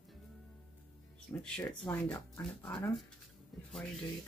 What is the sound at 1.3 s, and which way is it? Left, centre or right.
Speech, centre.